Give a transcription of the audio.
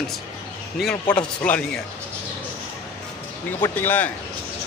நீங்களும் போட்ட சொல்லாதீங்க. நீங்கள் போட்டிங்களா?